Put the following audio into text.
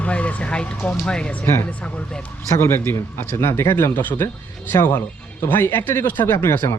হয়ে গেছে, হাইট কম হয়ে গেছে, তাহলে ছাগল ব্যাগ। ছাগল ব্যাগ দিবেন। আচ্ছা, না দেখা দিলাম দর্শকদের, সেও ভালো। তো ভাই একটা রিকোয়েস্ট থাকবে আপনার কাছে আমার।